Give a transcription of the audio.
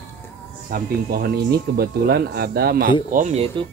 Samping pohon ini kebetulan ada makom, yaitu.